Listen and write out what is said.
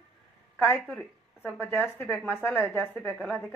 ಕಾಯಿ ತುರಿ ಸ್ವಲ್ಪ ಜಾಸ್ತಿ ಬೇಕು, ಮಸಾಲೆ ಜಾಸ್ತಿ ಬೇಕಲ್ಲ, ಅದಕ್ಕೆ.